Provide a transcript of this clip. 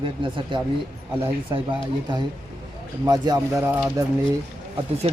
भेटण्यासाठी आम्ही अलाही साहेब येत आहेत. माझे आमदार आदरणीय अतुल.